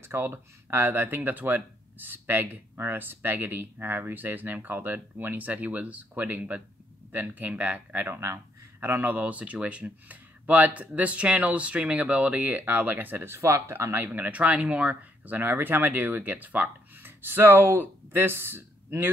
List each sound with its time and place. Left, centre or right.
0.0 s speech: right
8.1 s speech: right
8.8 s speech: right
13.9 s speech: right